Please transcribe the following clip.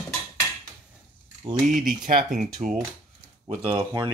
Lee decapping tool with a